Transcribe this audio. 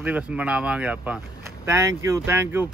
دوس مناواں گے آپاں۔ Thank you, thank you.